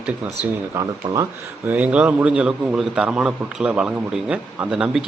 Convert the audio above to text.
Nursery நீங்கள் contact பண்ணலாம். எங்களால் முடிஞ்ச அளவுக்கு உங்களுக்கு தரமான பொருட்களை வழங்க முடியுங்க. அந்த நம்பிக்கை.